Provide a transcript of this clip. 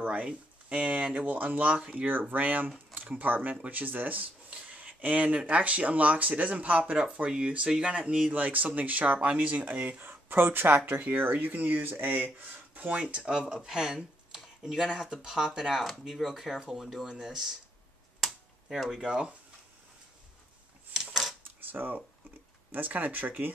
Right, and it will unlock your RAM compartment, which is this. And it actually unlocks it, doesn't pop it up for you, so you're gonna need like something sharp. I'm using a protractor here, or you can use a point of a pen, and you're gonna have to pop it out. Be real careful when doing this. There we go. So that's kind of tricky.